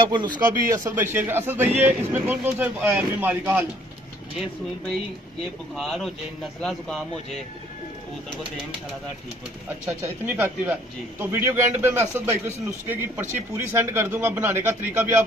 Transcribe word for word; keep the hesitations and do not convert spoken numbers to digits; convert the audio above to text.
आपको नुस्खा भी असद भाई शेयर। असद भाई, ये इसमें कौन कौन से बीमारी का हल? ये सुनील भाई, ये बुखार हो जाए, नज़ला जुकाम हो जाए, कबूतर को दे, इंशाअल्लाह ठीक हो जाए। अच्छा अच्छा, इतनी इफेक्टिव है। जी। तो वीडियो के एंड पे मैं असद भाई को इस नुस्खे की पर्ची पूरी सेंड कर दूंगा, बनाने का तरीका भी आप।